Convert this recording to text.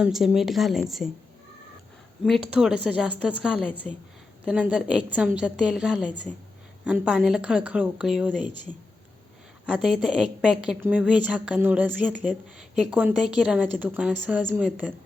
चमचे मीठ घालायचे. मीठ थोडंसं जास्तच घालायचे. त्यानंतर 1 चमचा तेल घालायचे आणि पाण्याला खळखळ उकळी येऊ द्यायची. आता इथे एक पॅकेट मी veg hakka noodles घेतलेत. हे कोणत्याही किराणाच्या दुकानात सहज मिळतात.